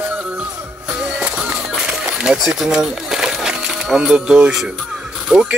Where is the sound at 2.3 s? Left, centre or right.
Centre.